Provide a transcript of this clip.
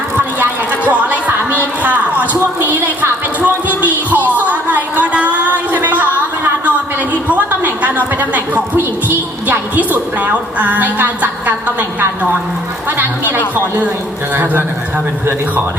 ภรรยาอยากจะขออะไรสามี ค่ะ ขอช่วงนี้เลยค่ะ เป็นช่วงที่ดี ขอ ที่สุด อะไรก็ได้ใช่ไหมคะ เวลานอนเป็นอะไรที่เพราะว่าตำแหน่งการนอนเป็นตำแหน่งของผู้หญิงที่ใหญ่ที่สุดแล้ว ในการจัดการตำแหน่งการนอน เพราะฉะนั้นมีอะไรขอเลย ยังไงเพื่อนยังไง ถ้าเป็นเพื่อนที่ขอ